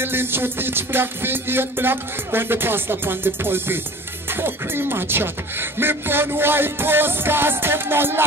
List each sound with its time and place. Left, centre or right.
0.0 s speech: right